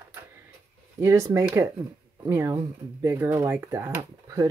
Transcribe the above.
You just make it, you know, bigger like that. Put